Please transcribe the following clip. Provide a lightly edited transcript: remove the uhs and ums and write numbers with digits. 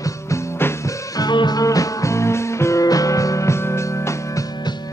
(no speech)